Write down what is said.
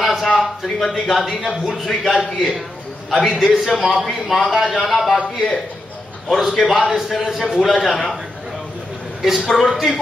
शाह श्रीमती गांधी ने भूल स्वीकार की है। अभी देश से माफी मांगा जाना बाकी है और उसके बाद इस तरह से बोला जाना, इस प्रवृत्ति।